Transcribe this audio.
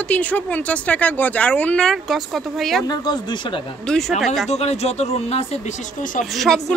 350 টাকা গজ। আর ওড়নার গজ কত ভাইয়া? ওড়নার গজ 200 টাকা। 200 টাকা। আমাদের দোকানে যত ওড়না আছে বিশেষ করে সবগুলো।